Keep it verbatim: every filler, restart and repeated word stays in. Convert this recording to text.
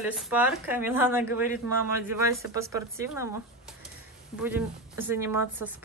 С парка. Милана говорит: мама, одевайся по-спортивному. Будем заниматься спортом.